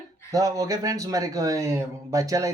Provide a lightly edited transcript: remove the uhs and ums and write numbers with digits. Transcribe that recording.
So okay friends, మరి బచ్చాలు.